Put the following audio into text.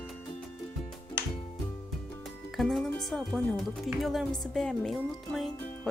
Kanalımıza abone olup videolarımızı beğenmeyi unutmayın.